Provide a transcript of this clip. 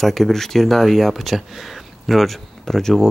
Kibirkštį ir davė į apačią. Žodžiu, pradžiūvo.